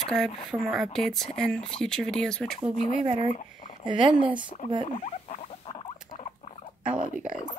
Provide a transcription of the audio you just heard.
Subscribe for more updates and future videos, which will be way better than this, but I love you guys.